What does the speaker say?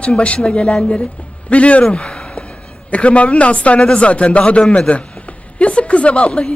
Bütün başına gelenleri. Biliyorum. Ekrem abim de hastanede zaten, daha dönmedi. Yazık kıza vallahi.